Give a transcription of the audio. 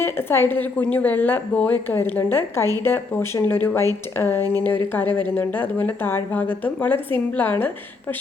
സൈഡിലൊരു കുഞ്ഞു വെള്ള ബോയൊക്കെ വരുന്നുണ്ട്. കൈയുടെ പോർഷനിലൊരു വൈറ്റ് ഇങ്ങനെ ഒരു കര വരുന്നുണ്ട്. അതുപോലെ താഴ്ഭാഗത്തും വളരെ സിമ്പിളാണ്. പക്ഷേ.